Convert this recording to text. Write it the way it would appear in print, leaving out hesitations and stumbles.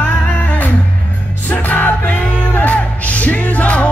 Said my baby, she's all.